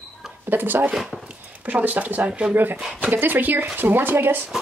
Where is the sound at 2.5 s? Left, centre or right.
Right.